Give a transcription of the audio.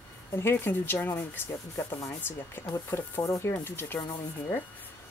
And here you can do journaling because you've got the line. So I would put a photo here and do the journaling here.